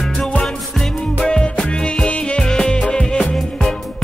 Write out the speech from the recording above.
To one slim brethren, yeah.